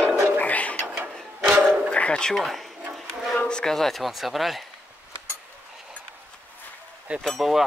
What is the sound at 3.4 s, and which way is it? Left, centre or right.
Insect, centre.